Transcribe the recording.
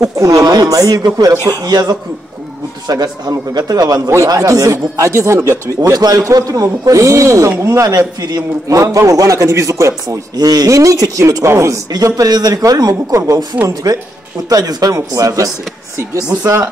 Ukuntu yamanutse. Amahirwe kubera ko iyo aza gutusha agahanuka gato akabanza Oya, ageze hano byatuye. Ubu twari kuba turimo gukora inkuru ivuga ngo umwana yapfiriye mu rupangu. Mu rupangu rwa naka, ntibizi uko yapfuye. Ni n'icyo kintu twavuze. Iryo perereza rikaba ririmo gukorwa, ufunzwe utagize uruhare mu kubazana. Si ibyo se? Si ibyo se? Gusa.